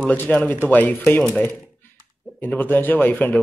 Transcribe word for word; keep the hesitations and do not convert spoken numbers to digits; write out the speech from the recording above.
Full H D ആണ്, വിത്ത് wifi ഉണ്ട്. ഇതിന്റെ പ്രത്യേകിച്ച് വൈഫൈ ഉണ്ട്.